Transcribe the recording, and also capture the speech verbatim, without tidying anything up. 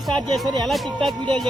Start చేశారు? ఎలా tick talk వీడియోలు?